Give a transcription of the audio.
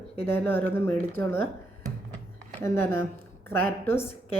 ഇതെല്ലാം ഓരോന്ന് മേടിച്ചോളുക. എന്താണ് ക്രാറ്റോസ്.